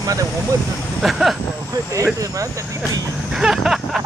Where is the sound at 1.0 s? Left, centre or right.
Centre.